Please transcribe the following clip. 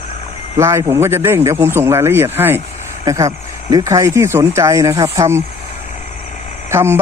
ไลน์ผมก็จะเด้งเดี๋ยวผมส่งรายละเอียดให้นะครับ หรือใครที่สนใจนะครับทำ